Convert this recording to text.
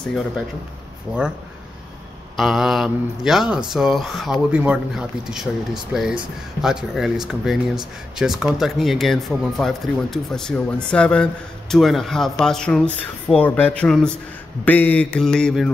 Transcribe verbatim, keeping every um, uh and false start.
The other bedroom, four. Um, yeah, so I will be more than happy to show you this place at your earliest convenience. Just contact me again, four one five, three one two, five zero one seven. Two and a half bathrooms, four bedrooms, big living